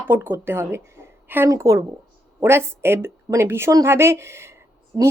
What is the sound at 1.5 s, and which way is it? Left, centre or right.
Speech, right.